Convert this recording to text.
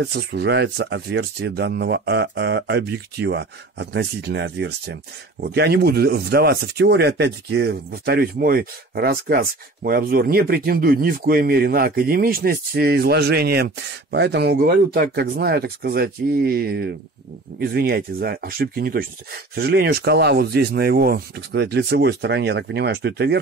Сужается отверстие данного объектива, относительное отверстие. Вот. Я не буду вдаваться в теорию, опять-таки, повторюсь, мой рассказ, мой обзор не претендует ни в коей мере на академичность изложения, поэтому говорю так, как знаю, так сказать, и извиняйте за ошибки и неточности. К сожалению, шкала вот здесь на его, так сказать, лицевой стороне, я так понимаю, что это верх.